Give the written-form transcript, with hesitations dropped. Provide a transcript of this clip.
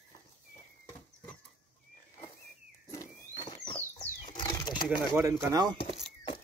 Tá chegando agora aí no canal.